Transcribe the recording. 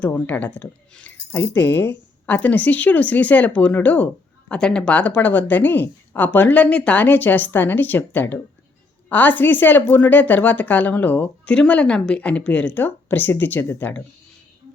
ఉంటాడు అతడు. అయితే అతని శిష్యుడు శ్రీశైల పూర్ణుడు అతన్ని బాధపడవద్దని ఆ పనులన్నీ తానే చేస్తానని చెప్తాడు. ఆ శ్రీశైల పూర్ణుడే తర్వాత కాలంలో తిరుమల నంబి అని పేరుతో ప్రసిద్ధి చెందుతాడు.